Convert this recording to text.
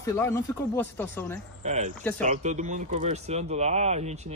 Lá não ficou boa a situação, né? Porque assim, É, tava todo mundo conversando lá, a gente nem.